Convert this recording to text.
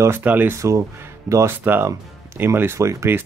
Ostali su dosta imali svojih.